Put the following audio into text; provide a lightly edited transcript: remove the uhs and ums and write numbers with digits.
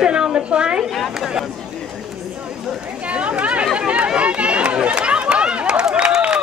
On the play.